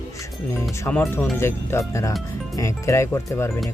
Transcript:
সামর্থ্য অনুযায়ী কিন্তু আপনারা ক্রয় করতে পারবেন।